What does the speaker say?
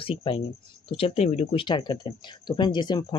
सीख पाएंगे। तो चलते हैं, वीडियो को स्टार्ट करते हैं। तो फ्रेंड्स, जैसे हम फ़ोन